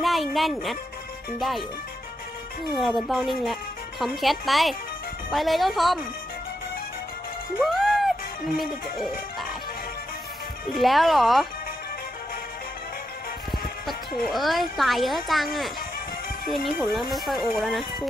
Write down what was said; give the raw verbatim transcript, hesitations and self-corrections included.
ได้ยิงได้หนึ่งนัดยิงได้อยู่ เออเราเป็นเป้านิ่งแล้ว ทอมแคทไป ไปเลยเจ้าทอม What มันไม่ได้จะเออตาย อีกแล้วเหรอ ปะโถเอ้ยตายเยอะจังอะ คืนนี้ผมเริ่มไม่ค่อยโอแล้วนะ